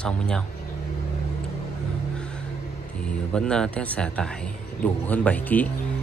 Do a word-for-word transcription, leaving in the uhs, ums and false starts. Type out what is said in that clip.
Song với nhau. Thì vẫn test xả tải đủ hơn bảy ki lô gam.